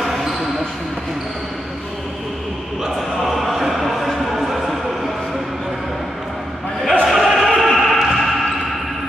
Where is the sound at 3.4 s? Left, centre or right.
Centre.